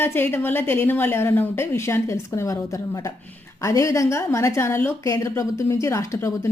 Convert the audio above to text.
చేయడం వల్ల తెలియని వాళ్ళు ఎవరైనా ఉంటే విషయాన్ని తెలుసుకునేవారు అవుతారనమాట. అదేవిధంగా మన ఛానల్లో కేంద్ర ప్రభుత్వం నుంచి రాష్ట్ర ప్రభుత్వం.